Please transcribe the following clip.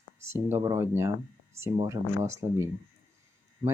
Всім доброго дня, всім Боже благословінь.